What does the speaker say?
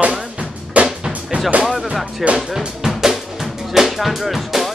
It's a hive of activity. You see Chandra and Spice.